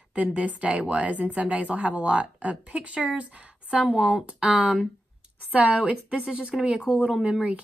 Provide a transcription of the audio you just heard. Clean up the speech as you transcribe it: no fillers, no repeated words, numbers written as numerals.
than this day was. And some days will have a lot of pictures, some won't. So this is just going to be a cool little memory.